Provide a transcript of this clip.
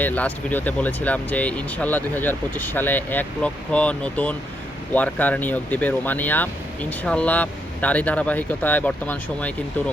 Last ভিডিওতে বলেছিলাম যে ইনশাল্লাহ 2025 সালে 1 লক্ষ নতুন ওয়ার্কার নিয়োগ দিবে রোমানিয়া। ইনশাল্লাহ তারই ধারাবাহিকতায় বর্তমান সময়ে কিন্তু।